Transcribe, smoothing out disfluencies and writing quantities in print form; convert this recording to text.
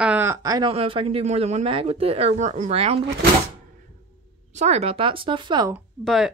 I don't know if I can do more than one mag with it, or round with this. Sorry about that, stuff fell. But